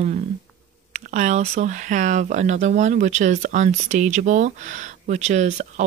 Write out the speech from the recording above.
I also have another one which is Unstageable, which is